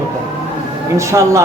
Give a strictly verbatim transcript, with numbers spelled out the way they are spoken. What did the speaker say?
ইনশাল্লাহ।